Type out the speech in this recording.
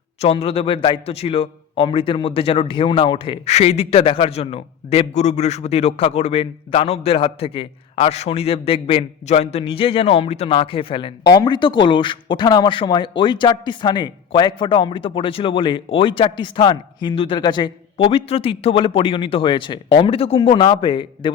চন্দ্রদেবের দায়িত্ব ছিল অমৃতের মধ্যে যেন ঢেউ না ওঠে সেই দিকটা দেখার জন্য। দেবগুরু বৃহস্পতি রক্ষা করবেন দানবদের হাত থেকে, আর শনিদেব দেখবেন জয়ন্ত নিজেই যেন অমৃত না খেয়ে ফেলেন। অমৃত কলস ওঠা নামার সময় ওই চারটি স্থানে কয়েক ফোঁটা অমৃত পড়েছিল বলে ওই চারটি স্থান হিন্দুদের কাছে পবিত্র তীর্থ বলে পরিগণিত হয়েছে। অমৃত কুম্ভ না পেয়ে।